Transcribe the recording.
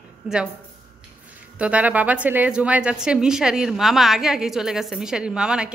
যাও। তো তারা বাবা ছেলে জুমায় যাচ্ছে। মিশারির মামা আগে আগে চলে গেছে। মিশারির মামা নাকি।